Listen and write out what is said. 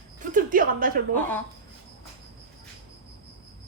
붙으면 뛰어간다, 절로. 어.